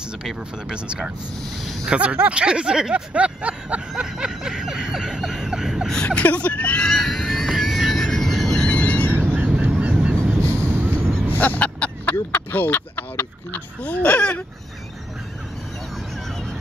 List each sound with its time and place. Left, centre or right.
0.2 s speech: centre
1.9 s speech: right
3.1 s speech: right
3.9 s vehicle: centre
6.0 s vehicle: left
6.8 s a sound: centre
8.6 s a sound: left
9.1 s vehicle: right
9.8 s honk: right
10.6 s vehicle: right
11.3 s a sound: left